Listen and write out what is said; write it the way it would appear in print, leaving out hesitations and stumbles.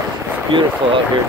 It's beautiful out here.